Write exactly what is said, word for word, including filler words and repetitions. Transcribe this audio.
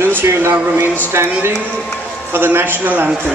We will now remain standing for the national anthem.